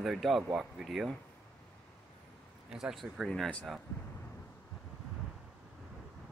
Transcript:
Another dog walk video. It's actually pretty nice out.